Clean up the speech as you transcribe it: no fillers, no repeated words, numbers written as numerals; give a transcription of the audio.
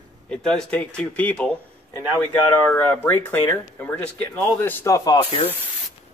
It does take two people. And now we got our brake cleaner, and we're just getting all this stuff off here.